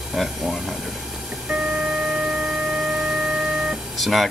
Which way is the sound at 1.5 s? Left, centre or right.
Right.